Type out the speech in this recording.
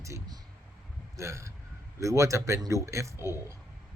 จริง นะ หรือว่าจะเป็น UFO.